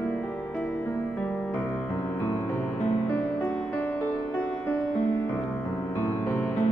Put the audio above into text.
(no speech)